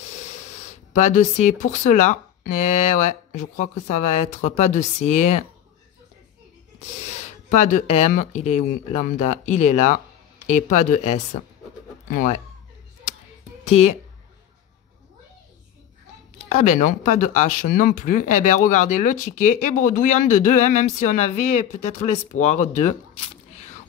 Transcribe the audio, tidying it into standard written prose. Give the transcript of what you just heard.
Pas de C pour cela. Eh ouais, je crois que ça va être pas de C. Pas de M. Il est où? Lambda, il est là. Et pas de S. Ouais. T. Ah ben non, pas de H non plus. Eh ben regardez, le ticket est bredouille en 2-2, hein, même si on avait peut-être l'espoir de.